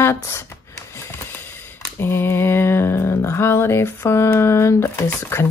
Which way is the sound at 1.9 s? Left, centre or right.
Left.